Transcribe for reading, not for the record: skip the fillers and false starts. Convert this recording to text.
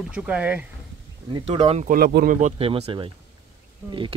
उठ चुका है. नीतू डॉन कोल्हापुर में बहुत फेमस है भाई. एक.